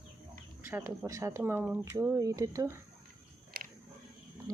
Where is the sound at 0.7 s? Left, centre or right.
Centre.